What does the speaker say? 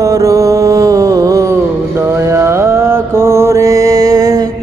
করো দয়া করে।